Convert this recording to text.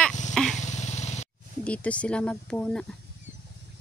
Dito sila magpuna.